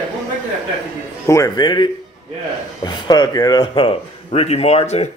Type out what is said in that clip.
Who invented that Pepsi? Who invented it? Yeah. Fucking Ricky Martin.